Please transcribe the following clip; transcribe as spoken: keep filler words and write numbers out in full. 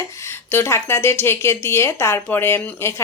তো ঢাকনা দিয়ে ঢেকে দিয়ে তারপরে এখানে।